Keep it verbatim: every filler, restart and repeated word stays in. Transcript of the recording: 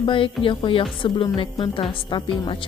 Baik dia koyak sebelum naik pentas, tapi macam.